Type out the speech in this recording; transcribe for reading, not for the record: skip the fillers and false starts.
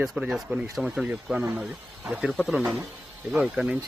చేసుకొని ఇష్టం వచ్చినట్టు చెప్పుకొని ఉన్నది. ఇక తిరుపతిలో ఉన్నాను. ఇగో ఇక్కడ నుంచి.